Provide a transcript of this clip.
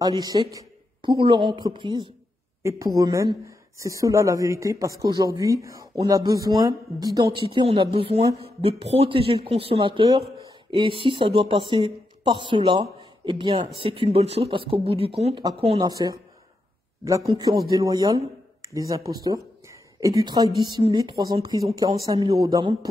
À l'échec pour leur entreprise et pour eux-mêmes. C'est cela la vérité, parce qu'aujourd'hui, on a besoin d'identité, on a besoin de protéger le consommateur, et si ça doit passer par cela, eh bien, c'est une bonne chose, parce qu'au bout du compte, à quoi on a affaire? De la concurrence déloyale, les imposteurs, et du travail dissimulé, 3 ans de prison, 45 000 euros d'amende.